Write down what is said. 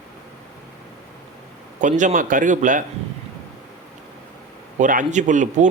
கொஞ்சமாக கருவேப்பிலை, ஒரு 5 பல்லு.